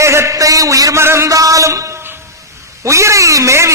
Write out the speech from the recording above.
தேகத்தை உயிர் மறந்தாலும் உயிரை மேவி.